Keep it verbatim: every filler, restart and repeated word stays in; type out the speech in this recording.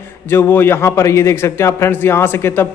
जो वो यहाँ पर ये देख सकते हैं आप फ्रेंड्स, यहाँ से कितना।